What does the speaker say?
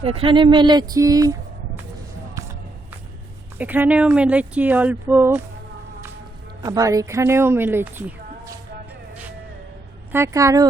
এখানে মেলেছি, এখানেও মেলেছি অল্প, আবার এখানেও মেলেছি। তার কারণ।